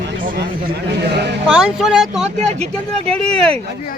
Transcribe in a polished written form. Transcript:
573 Jitendra ઢેડી.